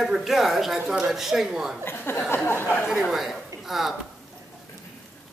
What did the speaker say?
Never does, I thought I'd sing one. Anyway.